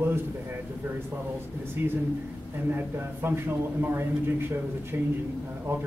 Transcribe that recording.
Blows to the head at various levels in a season, and that functional MRI imaging shows a change in altered.